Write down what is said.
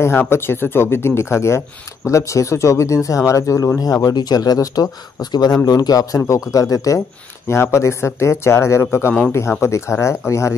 यहाँ पर 624 दिन लिखा गया है, मतलब 624 दिन से हमारा जो लोन है ओवरड्यू चल रहा है दोस्तों। उसके बाद हम लोन के ऑप्शन पर ओके कर देते हैं। यहाँ पर देख सकते हैं 4000 रुपये का अमाउंट यहाँ पर दिखा रहा है और यहाँ।